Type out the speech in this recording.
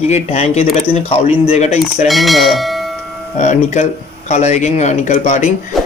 එකේ ටැංක් එක දෙපැත්තේ තියෙන කවුලින් දෙකට ඉස්සරහෙන් නිකල් කලර් එකෙන් නිකල් පාටින්.